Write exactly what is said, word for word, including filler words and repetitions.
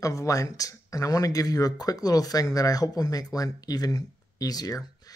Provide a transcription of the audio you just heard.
Of Lent, and I want to give you a quick little thing that I hope will make Lent even easier.